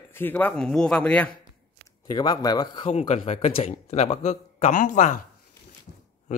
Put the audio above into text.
Khi các bác mà mua vang bên em thì các bác về bác không cần phải cân chỉnh, tức là bác cứ cắm vào.